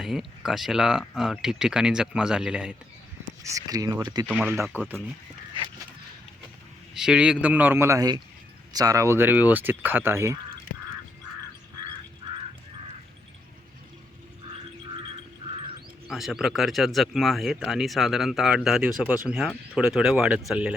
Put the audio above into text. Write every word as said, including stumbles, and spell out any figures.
आहे. काशेला अ, ठिकठिकाणी जखमा झालेल्या आहेत. स्क्रीनवरती तुम्हाला दाखवतो मी. शेळी एकदम नॉर्मल आहे, चारा वगैरे व्यवस्थित खात आहे. अशा प्रकारच्या जखमा आहेत आणि साधारणतः आठ दहा दिवसापासून ह्या थोड्या थोड्या वाढत चाललेल्या.